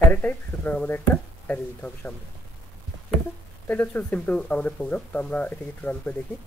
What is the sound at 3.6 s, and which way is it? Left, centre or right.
Speech, left.